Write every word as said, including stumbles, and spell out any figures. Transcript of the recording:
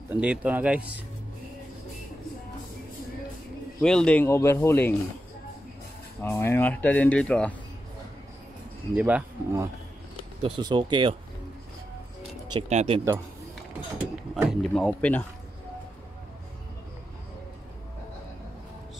Nandito na guys. Welding, overhauling. Oh, may Mazda din dito ah. Di ba? Oh. Ito Suzuki oh. Check natin to. Ay, hindi ma-open ah.